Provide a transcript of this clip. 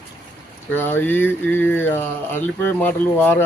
ఈ ఈ అల్లిపోయే మాటలు వారు.